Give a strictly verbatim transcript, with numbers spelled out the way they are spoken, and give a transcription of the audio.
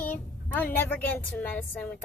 I'll never get into medicine without.